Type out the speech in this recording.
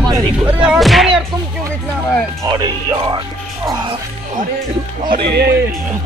अरे यार यार तुम क्यों बीच में आ रहा है? अरे यार, अरे।